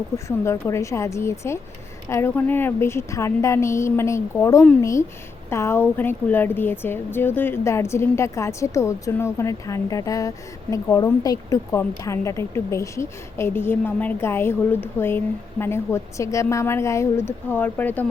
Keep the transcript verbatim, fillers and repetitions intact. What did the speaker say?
খুব সুন্দর করে সাজিয়েছে। আর ওখানে বেশি ঠান্ডা নেই, মানে গরম নেই, তাও ওখানে কুলার দিয়েছে। যেহেতু দার্জিলিংটা কাছে, তো ওর জন্য ওখানে ঠান্ডাটা মানে গরমটা একটু কম, ঠান্ডাটা একটু বেশি। এইদিকে মামার গায়ে হলুদ হয়ে মানে হচ্ছে, মামার গায়ে হলুদ হওয়ার পরে তো।